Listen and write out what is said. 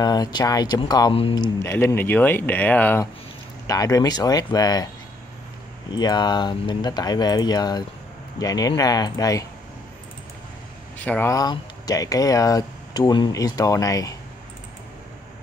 Chai.com để link ở dưới để tải Remix OS về. Giờ mình đã tải về, bây giờ giải nén ra đây, sau đó chạy cái tool install này.